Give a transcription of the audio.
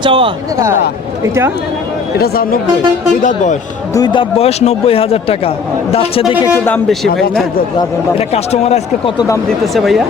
চাওয়া এটা? এটা 90, দুই দাঁত বয়স। দুই দাঁত বয়স, 90,000 টাকা। দাঁতছে দেখে একটু দাম বেশি ভাই না? এটা কাস্টমার আজকে কত দাম দিতেছে ভাইয়া?